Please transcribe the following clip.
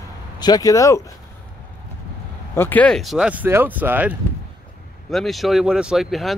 Check it out. Okay, so that's the outside. Let me show you what it's like behind.